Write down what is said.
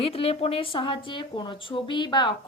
লেপনের সাহায্যে কোনো ছবি বা।